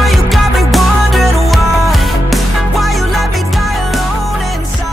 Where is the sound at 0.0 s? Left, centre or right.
Centre.